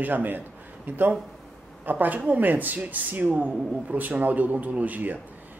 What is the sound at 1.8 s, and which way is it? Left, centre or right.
Speech, right.